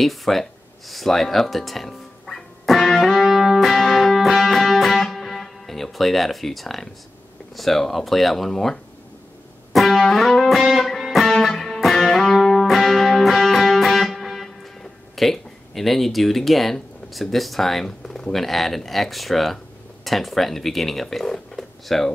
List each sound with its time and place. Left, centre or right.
0.0 s a sound: centre
3.3 s music: centre
7.5 s speech: centre
9.7 s music: centre
20.1 s speech: centre